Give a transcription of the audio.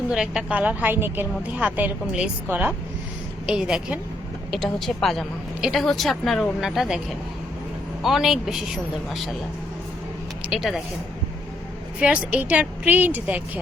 সুন্দর একটা colour, high নেকের মধ্যে, হাতে এরকম লেস করা। এই যে দেখেন, এটা হচ্ছে পাজামা, এটা হচ্ছে আপনার ওড়নাটা দেখেন, অনেক বেশি সুন্দর মাশাআল্লাহ। এটা দেখেন ফিয়ার্স, এইটার প্রিন্ট দেখেন।